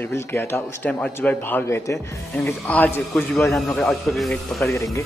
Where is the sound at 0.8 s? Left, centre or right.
Left.